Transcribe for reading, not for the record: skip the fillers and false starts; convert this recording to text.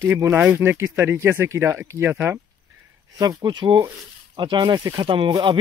बुनाई उसने किस तरीके से किया था, सब कुछ वो अचानक से ख़त्म हो गया। अभी।